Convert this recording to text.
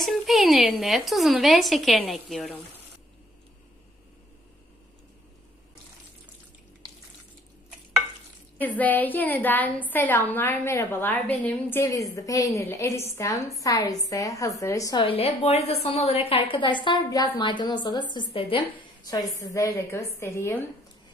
Şimdi peynirini, tuzunu ve şekerini ekliyorum. Size yeniden selamlar, merhabalar. Benim cevizli peynirli eriştem servise hazır. Şöyle, bu arada son olarak arkadaşlar biraz maydanozla da süsledim. Şöyle sizlere de göstereyim.